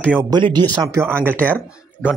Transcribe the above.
Champion bële di champion Angleterre.